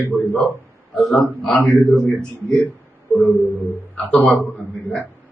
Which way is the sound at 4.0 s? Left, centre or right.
Centre.